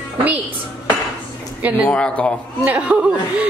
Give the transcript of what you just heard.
Meat. And then, No. More alcohol.